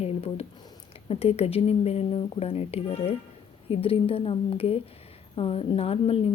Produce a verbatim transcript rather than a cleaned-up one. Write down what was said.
ಹೇಳ್ಬೋದು. ಮತ್ತು ಗಜನಿಂಬೆಯನ್ನು ಕೂಡ ನೆಟ್ಟಿದ್ದಾರೆ. ಇದರಿಂದ ನಮಗೆ ನಾರ್ಮಲ್.